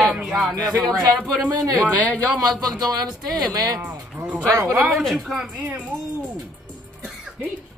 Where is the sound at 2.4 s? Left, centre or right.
Right.